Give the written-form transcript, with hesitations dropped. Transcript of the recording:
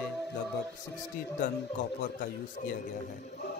लगभग 60 ton copper का use किया गया है।